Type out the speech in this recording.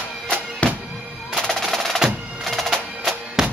(no speech)